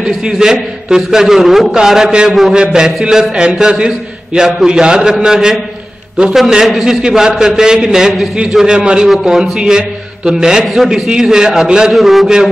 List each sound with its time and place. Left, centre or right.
0.4 s a man's voice: centre
2.5 s a man's voice: centre
10.7 s speech: centre
11.2 s a man's voice: centre
11.9 s speech: centre